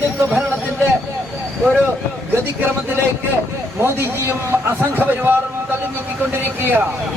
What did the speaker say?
ഹിന്ദുത്വ ഭരണത്തിന്റെ ഒരു ഗതിക്രമത്തിലേക്ക് മോദിജിയും സംഘപരിവാറും തള്ളി നീക്കിക്കൊണ്ടിരിക്കുക.